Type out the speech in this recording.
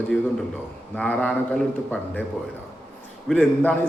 ജീവിതം ഉണ്ടല്ലോ, നാരായണക്കാലെടുത്ത് പണ്ടേ പോയതാണ്. ഇവരെന്താണ് ഈ